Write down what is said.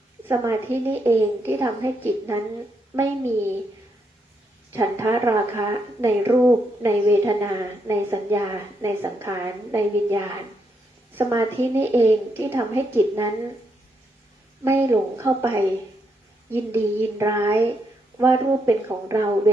สมาธินี้เองที่ทำให้จิตนั้นไม่มี ฉันทราคะในรูปในเวทนาในสัญญาในสังขารในวิญญาณ สมาธินี้เองที่ทำให้จิตนั้น ไม่หลงเข้าไป ยินดียินร้ายว่ารูปเป็นของเรา